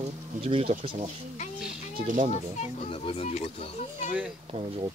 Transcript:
10 minutes après, ça marche. Je te demande, quoi. On a vraiment du retard. Oui. On a du retard.